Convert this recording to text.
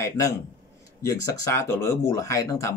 តុហ្នឹងយើងសិក្សាទៅលើមូលហេតុហ្នឹងថា។